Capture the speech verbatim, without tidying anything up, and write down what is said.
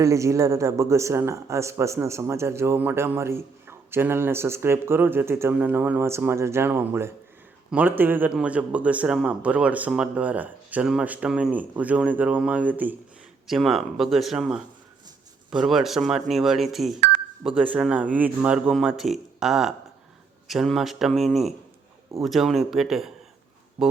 અમરેલી જિલ્લા તથા બગસરાના આસપાસના સમાચાર જોવા માટે અમારી ચેનલને સબસ્ક્રાઈબ કરો, જેથી તમને નવા નવા સમાચાર જાણવા મળે. મળતી વિગત મુજબ, બગસરામાં ભરવાડ સમાજ દ્વારા જન્માષ્ટમીની ઉજવણી કરવામાં આવી હતી, જેમાં બગસરામાં ભરવાડ સમાજની વાડીથી બગસરાના વિવિધ માર્ગોમાંથી આ જન્માષ્ટમીની ઉજવણી પેટે.